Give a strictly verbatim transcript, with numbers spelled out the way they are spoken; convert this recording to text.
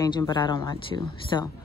But I don't want to. So.